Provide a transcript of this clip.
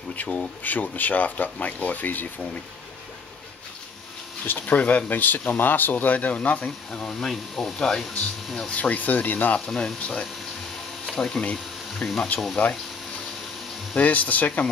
which will shorten the shaft up, make life easier for me. Just to prove I haven't been sitting on my ass all day doing nothing, and I mean all day, it's now 3:30 in the afternoon, so it's taken me pretty much all day. There's the second